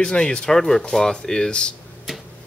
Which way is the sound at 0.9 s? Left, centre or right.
Centre.